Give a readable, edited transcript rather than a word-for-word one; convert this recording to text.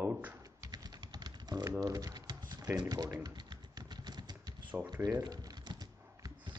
Another screen recording software.